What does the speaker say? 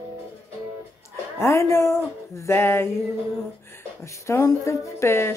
I know that you are something special.